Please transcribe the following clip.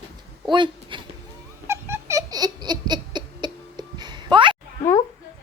อุ้ย โอ๊ยมุก